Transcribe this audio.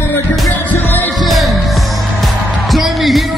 Congratulations! Join me here.